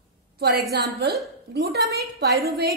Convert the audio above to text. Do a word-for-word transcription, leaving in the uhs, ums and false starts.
For example, glutamate pyruvate.